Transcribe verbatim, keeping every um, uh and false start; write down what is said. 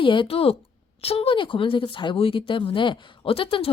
얘도 충분히 검은색에서 잘 보이기 때문에 어쨌든.